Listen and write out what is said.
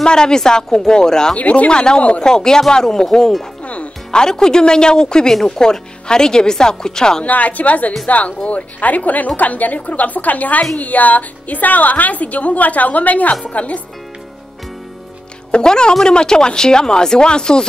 Nyamara bizakugora, uri umwana w'umukobwa, iyo aba ari umuhungu. Ariko ujye umenya uko ibintu ukora hari igihe bizakucanga. Nta kibazo bizangore, ariko none ntukamjyane kwirirwa mfukamye hariya isaha hasi igihe umuhungu wacu ngo menye hapfukamye se. Ubwo noneho muri make wanciye amazi wansuza.